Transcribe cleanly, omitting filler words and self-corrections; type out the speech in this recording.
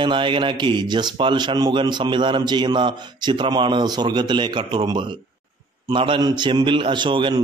നായകനാക്കി ജസ്പാൽ ഷൺമുഖൻ സംവിധാനം ചെയ്യുന്ന ചിത്രമാണ് സ്വർഗത്തിലെ കട്ടുറുമ്പ്. നടൻ ചെമ്പിൽ അശോകൻ